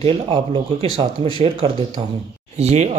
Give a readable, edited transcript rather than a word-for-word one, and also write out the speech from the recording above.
Detail आप लोगों के साथ में शेयर कर देता हूँ। ये।